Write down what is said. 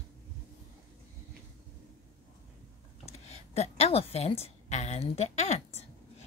The Elephant and the Ant.